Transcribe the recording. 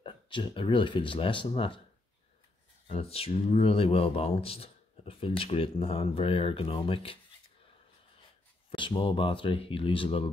It really feels less than that. And it's really well balanced. It feels great in the hand, very ergonomic. For a small battery, you lose a little.